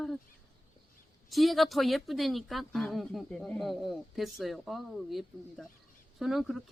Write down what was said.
뒤에가 더 예쁘다니까. 아, 뒤 때문에? 됐어요. 아우, 예쁩니다. 저는 그렇게.